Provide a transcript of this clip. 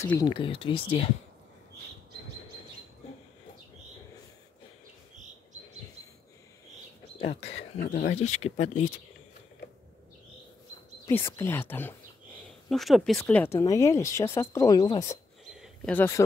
Слинькают везде. Так, надо водички подлить писклятам. Ну что, пискляты наелись? Сейчас открою вас. Я за